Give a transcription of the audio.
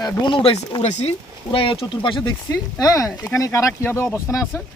Drone উড়াইছি, উড়াই চতুর্পাশে দেখছি, হ্যাঁ, এখানে কারা কীভাবে অবস্থানে আছে।